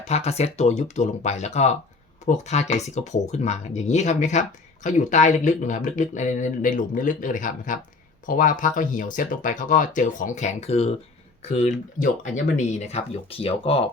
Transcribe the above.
พระก็เซ็ตตัวยุบตัวลงไป แล้วก็พวกธาตุกายสิทธิ์ก็โผล่ขึ้นมาอย่างนี้ครับไหมครับเขาอยู่ใต้ลึกๆนะครับลึกๆในหลุมลึกๆเลยครับนะครับ เพราะว่าพระเขาเหี่ยวเซ็ตลงไปเขาก็เจอของแข็งคือหยกอัญมณีนะครับหยกเขียวก็